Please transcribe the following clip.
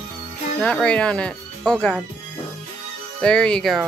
Not right on it. Oh, God. There you go.